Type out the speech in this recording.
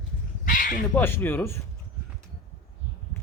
Şimdi başlıyoruz.